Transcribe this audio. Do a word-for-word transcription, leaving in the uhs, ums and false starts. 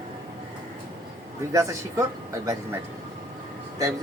দুই গাছের শিকড় ওই বাড়ির মাটি। তাই।